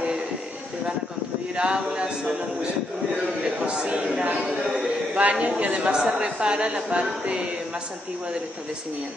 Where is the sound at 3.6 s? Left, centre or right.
Centre.